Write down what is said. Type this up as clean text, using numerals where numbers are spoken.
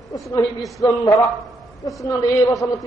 Krishna hi Vishwambhara, Krishna Deva Samati.